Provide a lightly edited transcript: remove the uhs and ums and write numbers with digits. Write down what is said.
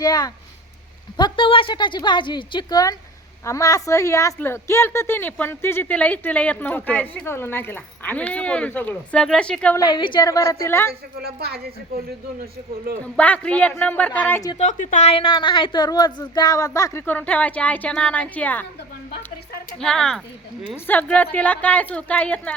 फक्त वाशटाची भाजी, चिकन, मास ही असलं केलं तर तिने, पण तिची तिला एकटीला येत नव्हतं. काय शिकवलं नाही तिला, आम्ही शिकवलं सगळं. सगळं शिकवलंय, विचार बरं तिला. शिकवलं, भाजी शिकवली, दोन शिकवलं. भाकरी एक नंबर करायची. तो तिथं आई नाना आहे तर रोज गावात भाकरी करून ठेवायची आईच्या नानांच्या. हा, सगळं तिला काय काय येत नाही.